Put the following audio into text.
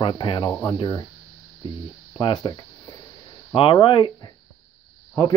Front panel under the plastic. All right. Hope you